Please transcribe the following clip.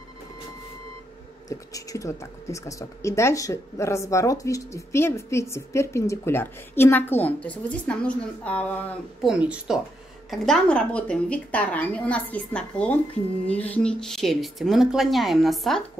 Так, чуть-чуть вот так вот, наискосок. И дальше разворот, видите, в перпендикуляр. И наклон. То есть вот здесь нам нужно помнить, что когда мы работаем векторами, у нас есть наклон к нижней челюсти. Мы наклоняем насадку.